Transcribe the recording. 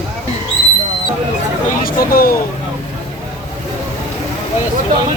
ইলিশ কত?